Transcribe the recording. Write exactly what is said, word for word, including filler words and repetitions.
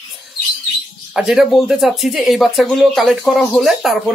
আর যেটা বলতে চাচ্ছি যে এই বাচ্চাগুলো কালেক্ট করা হলে তারপর।